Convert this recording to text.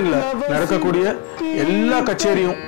நடக்கக்கூடிய எல்லா கச்சேரியும்.